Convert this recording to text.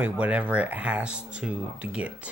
Whatever it has to get.